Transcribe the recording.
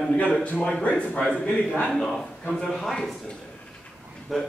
Together, to my great surprise, Evgeny Dadonov comes out highest in there.